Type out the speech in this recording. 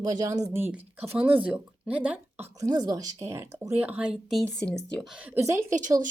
Bacağınız değil. Kafanız yok. Neden? Aklınız başka yerde. Oraya ait değilsiniz diyor. Özellikle.